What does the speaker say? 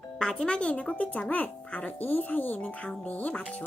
마지막에 있는 꼭지점을 바로 이 사이에 있는 가운데에 맞추어.